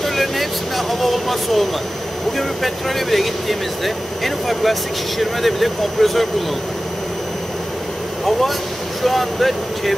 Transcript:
Sektörlerin hepsinde hava olmazsa olmaz. Bugün bir petrole bile gittiğimizde en ufak lastik şişirmede bile kompresör kullanılıyor. Hava şu anda çevre